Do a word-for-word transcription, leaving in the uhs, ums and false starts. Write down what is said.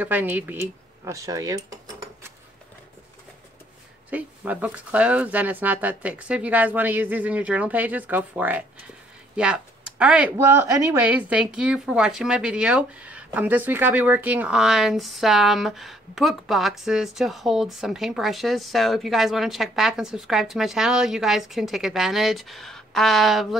If I need be, I'll show you. See, my book's closed and it's not that thick. So if you guys want to use these in your journal pages, go for it. Yeah. All right. Well, anyways, thank you for watching my video. Um, this week I'll be working on some book boxes to hold some paintbrushes. So if you guys want to check back and subscribe to my channel, you guys can take advantage of